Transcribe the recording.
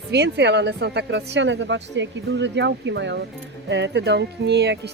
Więcej, ale one są tak rozsiane. Zobaczcie, jakie duże działki mają te domki, nie jakieś.